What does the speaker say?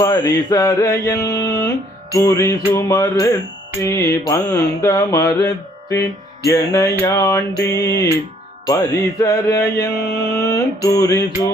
பரிசரையில் துரிசு மறுத்தி பந்த மறுத்தி எனையாண்டி பரிசரையில் துரிசு.